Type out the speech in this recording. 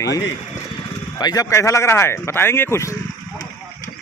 नहीं। भाई साहब कैसा लग रहा है, बताएंगे कुछ?